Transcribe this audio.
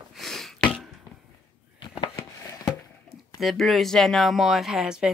The blue Xenomorph has been